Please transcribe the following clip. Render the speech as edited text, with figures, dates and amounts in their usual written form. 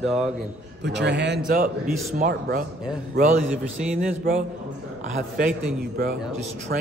Dog, and put your hands up, be smart, bro. Yeah. Roelly, if you're seeing this, bro, I have faith in you, bro. Yeah. Just train.